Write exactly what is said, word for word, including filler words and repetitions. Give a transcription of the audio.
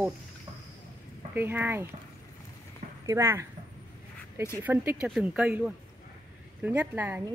Một, cây hai, cây ba. Đây chị phân tích cho từng cây luôn. Thứ nhất là những